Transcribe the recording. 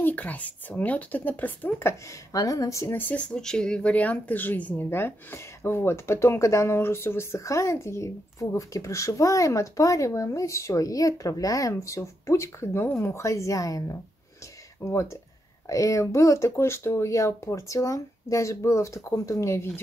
Не красится. У меня вот тут одна простынка, она на все случаи и варианты жизни, да. Вот. Потом, когда она уже все высыхает, пуговки прошиваем, отпариваем и все. И отправляем все в путь к новому хозяину. Вот. Было такое, что я портила. Даже было в таком-то у меня видео.